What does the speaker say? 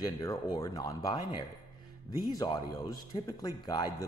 Gender or non-binary. These audios typically guide the